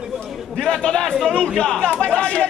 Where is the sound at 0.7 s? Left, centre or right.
Centre.